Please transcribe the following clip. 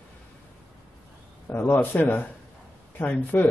Life Centre came first.